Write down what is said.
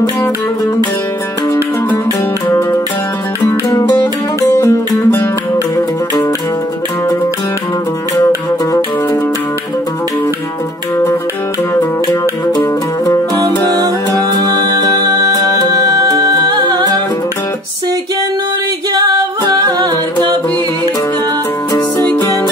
Αμάν, σε καινούρια βάρκα μπήκα, σε.